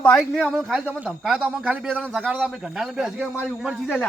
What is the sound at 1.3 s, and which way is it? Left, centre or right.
Speech, centre.